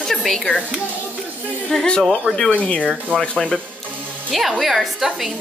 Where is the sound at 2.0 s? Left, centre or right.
Centre.